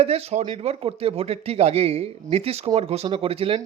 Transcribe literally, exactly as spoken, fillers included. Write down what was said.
স্বনির্ভর করতে ভোটের ঠিক আগে নীতিশ কুমার ঘোষণা করেছিলেন।